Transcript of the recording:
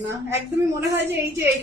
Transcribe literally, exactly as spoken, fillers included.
না, একদমই মনে হয় যে এই যে।